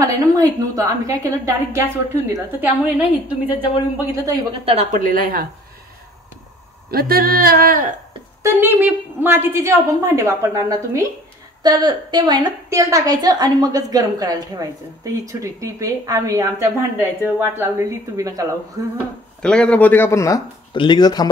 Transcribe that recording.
मला ना माहित नव्हतं, आम्ही काय केलं, डायरेक्ट गॅसवर ठेवून दिलं. तर त्यामुळे ना हे तुम्ही जर जवळ येऊन बघितलं तर हे बघा तडा पडलेला आहे हा. तर तर नेहमी मातीचे जेव्हा आपण भांडे वापरणार ना तुम्ही, तर तेव्हा आहे ना तेल टाकायचं आणि मगच गरम करायला ठेवायचं. तर ही छोटी टीप आहे, आम्ही आमच्या भांड्याचं वाट लावलेली, तुम्ही नका लावू. त्याला काय तर बहुतेक आपण ना लीक जर थांबत.